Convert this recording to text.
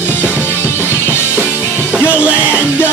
You'll end.